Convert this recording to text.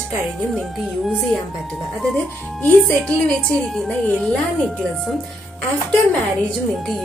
കഴിഞ്ഞും നിങ്ങൾക്ക് യൂസ് ചെയ്യാൻ പറ്റുന്ന, അതായത് ഈ സെറ്റിൽ വെച്ചിരിക്കുന്ന എല്ലാ നെക്ലസും ആഫ്റ്റർ മാരേജും നിങ്ങൾക്ക്.